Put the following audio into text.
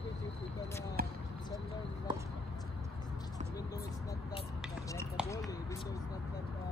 You can learn, like, even though it's not that, like the ball, even though it's not that.